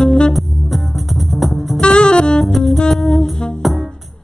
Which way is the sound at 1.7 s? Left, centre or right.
Left.